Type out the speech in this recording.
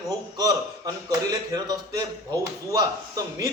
भाऊ कर आणि करीले खेळत असते भाऊ जुवा, तर मी.